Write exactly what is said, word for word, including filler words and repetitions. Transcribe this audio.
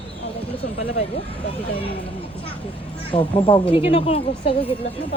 अर्धा किलो संपायला पाहिजे, बाकी काही नाही मला माहिती. पाव मग पाव किलो. ठीक आहे, नको नको, सगळं घेतलंस ना.